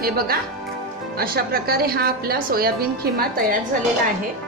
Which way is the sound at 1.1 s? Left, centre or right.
Right.